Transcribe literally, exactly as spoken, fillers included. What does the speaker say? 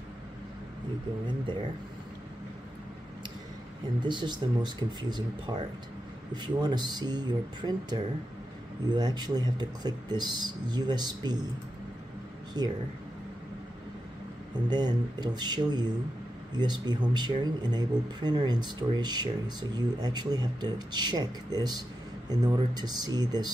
You go in there, and this is the most confusing part. If you want to see your printer, you actually have to click this U S B here, and then it'll show you U S B home sharing, enable printer and storage sharing. So you actually have to check this in order to see this.